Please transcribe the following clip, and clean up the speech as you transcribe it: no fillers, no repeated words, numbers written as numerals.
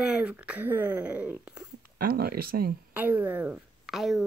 Love curds. I don't know what you're saying. I love.